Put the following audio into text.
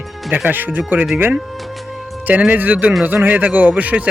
দেখার সুযোগ করে দিবেন। চ্যানেলে যদি নতুন হয়ে থাকো অবশ্যই।